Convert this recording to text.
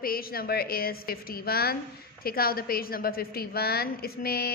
Page number is 51. Take out the page number 51. इसमें।